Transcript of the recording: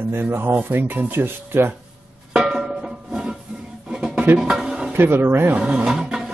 And then the whole thing can just pivot around, you know.